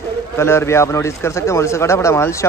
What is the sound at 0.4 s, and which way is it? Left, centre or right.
A man's voice, centre.